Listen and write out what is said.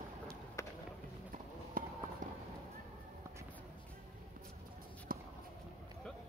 슛.